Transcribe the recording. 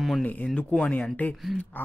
ఎందుకు అని అంటే.